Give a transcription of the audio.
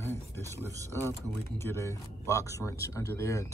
All right, this lifts up and we can get a box wrench under there and